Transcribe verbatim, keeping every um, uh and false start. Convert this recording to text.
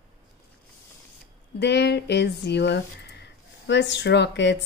There is your first rocket.